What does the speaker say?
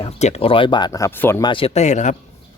700 บาทนะครับ ส่วน machete นะครับ